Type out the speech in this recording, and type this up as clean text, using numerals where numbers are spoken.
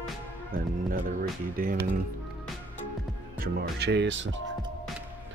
Another rookie Damon, Ja'Marr Chase.